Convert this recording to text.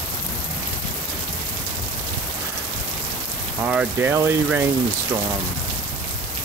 Our daily rainstorm.